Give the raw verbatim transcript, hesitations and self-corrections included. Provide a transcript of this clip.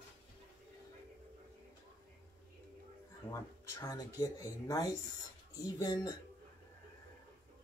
I'm trying to get a nice, even